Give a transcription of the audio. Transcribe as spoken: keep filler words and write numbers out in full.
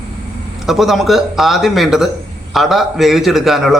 അപ്പോൾ നമുക്ക് ആദ്യം വേണ്ടത് അട വേവിച്ചെടുക്കാനുള്ള.